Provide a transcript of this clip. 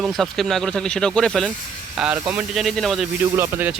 এবং সাবস্ক্রাইব না করে থাকলে সেটাও করে ফেলেন। আর কমেন্টে জানিয়ে দিন আমাদের ভিডিওগুলো আপনাদের কাছে।